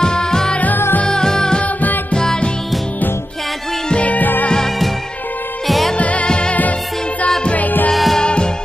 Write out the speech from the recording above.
Oh, my darling, can't we make up? Ever since our breakup.